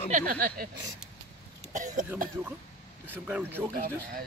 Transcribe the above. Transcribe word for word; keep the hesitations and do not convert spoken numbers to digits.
I'm joking. You think I'm a joker? Is some kind of joke is this?